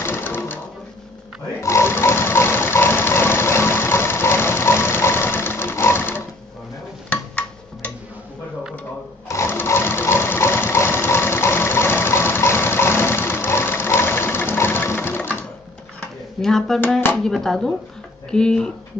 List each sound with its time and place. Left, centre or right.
0.0 s a sound: left
1.6 s pig: left
7.1 s tick-tock: centre
9.3 s sewing machine: left
16.3 s a sound: centre
17.2 s speech: centre